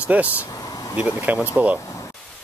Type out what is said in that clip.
This? Leave it in the comments below.